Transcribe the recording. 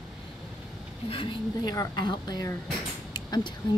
And I mean, they are out there. I'm telling